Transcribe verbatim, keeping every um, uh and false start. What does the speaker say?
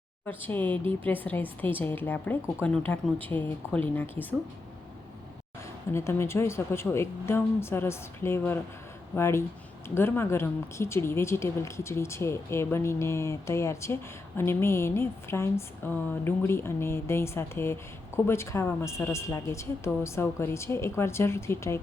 Cooker છે એ ડીપ્રેશરાઇઝ થઈ જાય એટલે આપણે કુકરનું ઢાંકણું છે એ ખોલી નાખીશું. અને તમે જોઈ શકો છો, એકદમ સરસ ફ્લેવરવાળી ગરમા ગરમ ખીચડી, વેજીટેબલ ખીચડી છે એ બનીને તૈયાર છે. અને મેં એને ફ્રાઇમ્સ, ડુંગળી અને દહીં સાથે ખૂબ જ ખાવામાં સરસ લાગે છે તો સર્વ કરી છે. એકવાર જરૂરથી ટ્રાય.